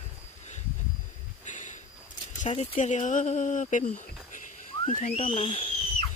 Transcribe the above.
Sao thì tiền đi bên mình thấy đó mà.